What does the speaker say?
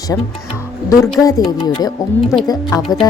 ദുർഗാദേവിയുടെ 9 അവതാര.